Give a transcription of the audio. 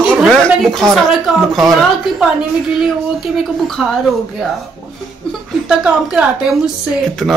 मैंने इतना सारा काम किया कि पानी में गिली हो कि मेरे को बुखार हो गया। इतना काम कराते हैं मुझसे।